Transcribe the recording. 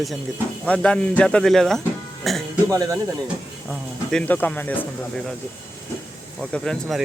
మరి దాని జత తెలియదా? ఇంటికి బాగాలేదని దాన్ని. దీంతో కమాండ్ చేసుకుంటుంది ఈరోజు. ఓకే ఫ్రెండ్స్, మరి.